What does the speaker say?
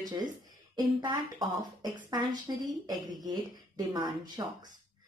Which is impact of expansionary aggregate demand shocks.